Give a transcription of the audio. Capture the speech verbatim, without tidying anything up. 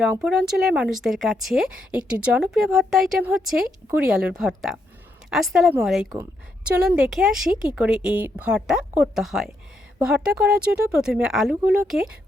রংপুর অঞ্চলের মানুষদের কাছে একটি জনপ্রিয় ভর্তা আইটেম হচ্ছে গুঁড়ি আলুর ভর্তা। আসসালামু আলাইকুম। চলুন দেখে আসি কি করে এই ভর্তা করতে হয়। ভর্তা করার জন্য প্রথমে আলুগুলোকে